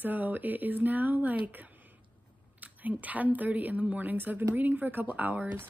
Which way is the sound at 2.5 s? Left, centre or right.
Right.